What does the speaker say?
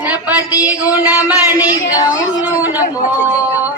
Ganapati Gunamani Namo.